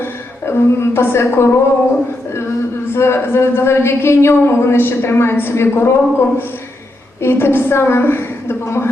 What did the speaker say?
пасе корову. Завдяки ньому вони ще тримають собі коровку і тим самим допомагають.